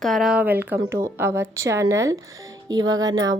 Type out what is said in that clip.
ನಮಸ್ಕಾರ, welcome to our channel. ಇವಾಗ ನಾವು.